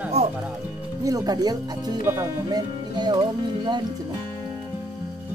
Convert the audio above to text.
Oh, ngilu ka dieu acuy bakal ngomen, ning aya om ngiluan cenah.